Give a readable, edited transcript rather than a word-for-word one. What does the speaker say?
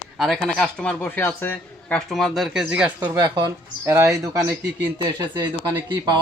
আর এখানে কাস্টমার বসে আছে, কাস্টমারদেরকে জিজ্ঞাসা করবো এখন এরা এই দোকানে কি কিনতে এসেছে, এই দোকানে কি পাওয়া।